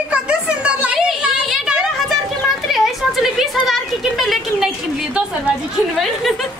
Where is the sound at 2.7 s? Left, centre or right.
Centre.